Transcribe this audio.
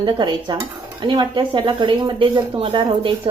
करायचा आणि वाटल्यास याला कढईमध्ये जर तुम्हाला राहू द्यायचं.